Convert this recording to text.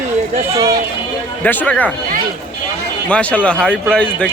150 টাকা। মাশাল্লাহ, high price.